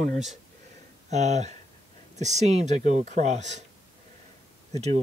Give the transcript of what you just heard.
The seams that go across the dual.